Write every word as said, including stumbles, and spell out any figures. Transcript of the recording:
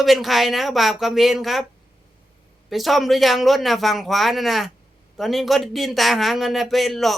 เป็นใครนะ บาปกรรมเวรครับ ไปซ่อมหรือยังรถนะฝั่งขวานั่นนะตอนนี้ก็ดิ้นตายหาเงินนะไปหลอก